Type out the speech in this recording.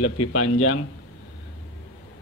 Lebih panjang.